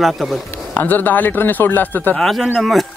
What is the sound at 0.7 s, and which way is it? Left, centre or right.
Speech, left.